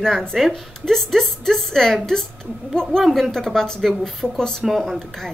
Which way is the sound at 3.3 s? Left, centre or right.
Centre.